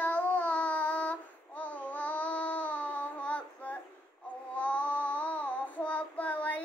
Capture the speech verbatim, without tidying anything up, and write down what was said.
Allah, Allahu Akbar, Allahu Akbar.